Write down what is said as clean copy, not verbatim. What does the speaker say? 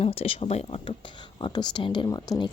হচ্ছে সবাই auto auto স্ট্যান্ডের মতন।